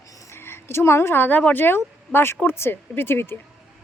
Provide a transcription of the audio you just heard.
কিছু মানুষ আলাদা পর্যায়েও বাস করছে পৃথিবীতে।